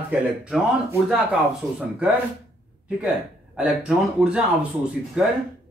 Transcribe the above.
के इलेक्ट्रॉन ऊर्जा का अवशोषण कर, ठीक है, इलेक्ट्रॉन ऊर्जा अवशोषित कर